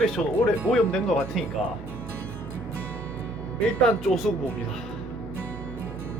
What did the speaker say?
저도 오래 오염된 것 같으니까 일단 쪼쓰고 봅니다.